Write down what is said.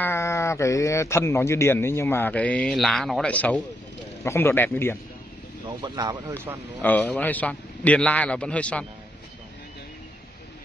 Cái thân nó như điền ấy, nhưng mà cái lá nó lại xấu, nó không được đẹp như điền. Nó vẫn lá vẫn hơi xoăn đúng không? Ờ, vẫn hơi xoăn. Điền lai là vẫn hơi xoăn.